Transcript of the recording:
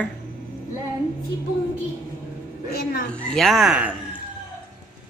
Len? Si Bunggi. Yan na. Yan.